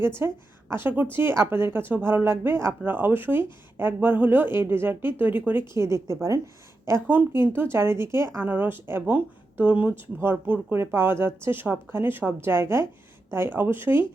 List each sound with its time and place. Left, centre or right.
0.0 s speech: right
5.7 s speech: right